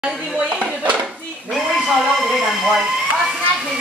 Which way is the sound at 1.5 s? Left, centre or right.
Centre.